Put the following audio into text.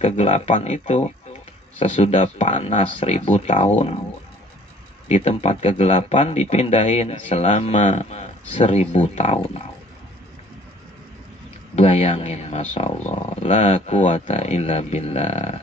Kegelapan itu sesudah panas 1000 tahun, di tempat kegelapan dipindahin selama 1000 tahun. Bayangin, Masya Allah, la quwata illa billah.